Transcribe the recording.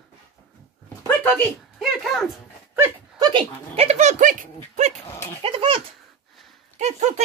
Quick, Cookie! Here it comes! Quick, Cookie! Get the food, quick! Quick! Get the food! Get Cookie!